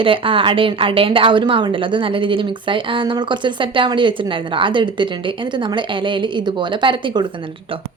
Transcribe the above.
അടേന്റെ ആ ഒരു മാവുണ്ടല്ലോ, അത് നല്ല രീതിയിൽ മിക്സായി നമ്മൾ കുറച്ചൊരു സെറ്റാകാൻ വേണ്ടി വെച്ചിട്ടുണ്ടായിരുന്നല്ലോ, അതെടുത്തിട്ടുണ്ട്. എന്നിട്ട് നമ്മൾ ഇലയിൽ ഇതുപോലെ പരത്തി കൊടുക്കുന്നുണ്ട് കേട്ടോ.